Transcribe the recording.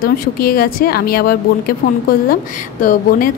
একদম শুকিয়ে গেছে। আমি আবার বোনকে ফোন করলাম, তো বোনের।